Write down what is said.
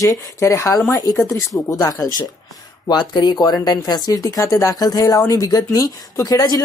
છે, જ્યારે હાલમાં 31 લોકો દાખલ છે. વાત કરીએ ક્વોરન્ટાઇન ફેસિલિટી ખાતે દાખલ થયેલાઓની વિગતની, તો ખેડા જિલ્લા